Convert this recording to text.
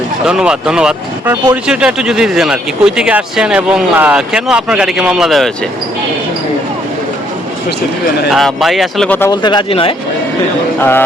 ধন্যবাদ, ধন্যবাদ। আপনার পরিচয়টা একটু যদি দিতেন আর কি, কই থেকে আসছেন এবং কেন আপনার গাড়িকে মামলা দেওয়া হয়েছে? ভাই আসলে কথা বলতে রাজি নয়।